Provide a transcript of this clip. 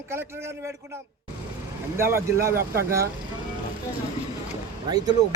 Collector గారిని వేడుకున్నాం. నంద్యాల జిల్లా వ్యాప్తంగా రైతులు.